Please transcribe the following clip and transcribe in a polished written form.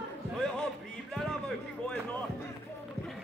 Nå, jeg har bibler da, må jo ikke gå ennå.